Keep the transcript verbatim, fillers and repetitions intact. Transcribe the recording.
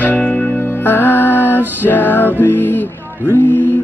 I shall be.